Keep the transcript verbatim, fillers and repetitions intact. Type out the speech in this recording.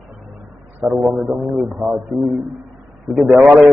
సర్వమిదం విభాతి. ఇది దేవాలయం.